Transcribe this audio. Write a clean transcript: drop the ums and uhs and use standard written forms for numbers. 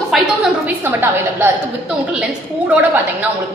5000 rupees நம்மகிட்ட அவைலபிளா இருக்கு. வித் உங்களுக்கு லென்ஸ் ஹூடோட பாத்தீங்கன்னா உங்களுக்கு.